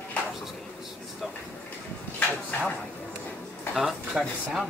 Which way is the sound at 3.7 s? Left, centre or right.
Centre.